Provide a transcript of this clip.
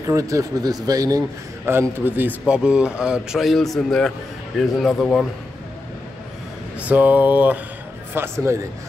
Decorative with this veining and with these bubble trails in there. Here's another one. So fascinating.